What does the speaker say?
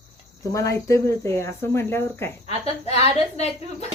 तुम्हाला इथं मिळते असं म्हणल्यावर काय? आता आडच नाही तुम्ही.